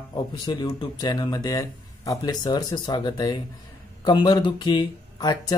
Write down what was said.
Official YouTube चॅनलमध्ये आपले सहर्ष स्वागत आहे. कंबरदुखी आजच्या.